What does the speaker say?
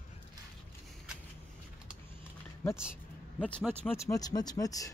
Muts, muts, muts, muts, muts, muts, muts.